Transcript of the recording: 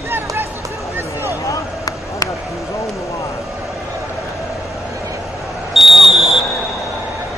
I got pins on the line. On the line.